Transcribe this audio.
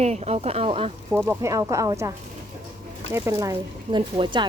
เอาก็เอาอะผัวบอกให้เอาก็เอาจ้ะ ไม่เป็นไร เงินผัวจ่าย